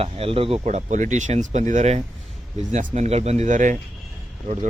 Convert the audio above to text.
ಎಲ್ರಿಗೂ ಕೂಡ ಪೊಲಿಟಿಷಿಯನ್ಸ್ ಬಂದಿದ್ದಾರೆ, ಬಿಸ್ನೆಸ್ ಮೆನ್ಗಳು ಬಂದಿದ್ದಾರೆ, ದೊಡ್ಡ.